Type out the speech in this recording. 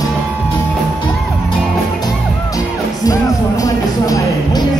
Si masuan mai, suan mai.